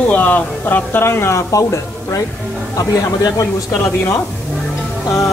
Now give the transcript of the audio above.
රත්තරන් powder, right? අපි හැම දෙයක්ම යූස් කරලා තියෙනවා.